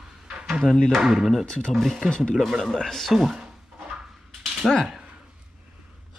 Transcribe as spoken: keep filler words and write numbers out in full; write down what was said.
Och den lilla ormen ut, så vi tar brickan så vi inte glömmer den där. Så. Där.